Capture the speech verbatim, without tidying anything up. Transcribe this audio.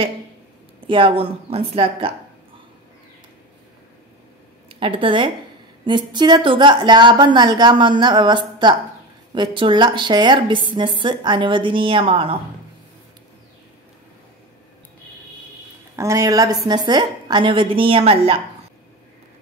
യാകുന്നു, മനസ്സിലാക്കുക. അടുത്തത്, നിശ്ചിത തുക ലാഭം നൽകാമെന്ന വ്യവസ്ഥ വെച്ചുള്ള ഷെയർ ബിസിനസ് അനുവദനീയമാണോ? അങ്ങനെയുള്ള ബിസിനസ് അനുവദനീയമല്ല.